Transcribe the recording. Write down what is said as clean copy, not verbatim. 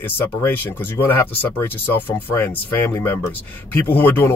Is separation, because you're going to have to separate yourself from friends, family members, people who are doing